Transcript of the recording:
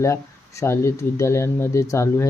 शालेय विद्यालयांमध्ये चालू आहे.